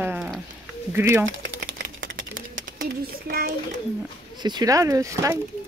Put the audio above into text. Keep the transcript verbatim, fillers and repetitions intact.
Gluant. C'est du slime. C'est celui-là le slime?